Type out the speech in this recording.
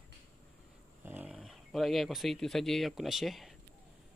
Alright guys, aku rasa itu saja yang aku nak share.